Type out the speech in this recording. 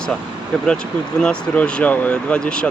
Hebrajczyków 12 rozdział, 20.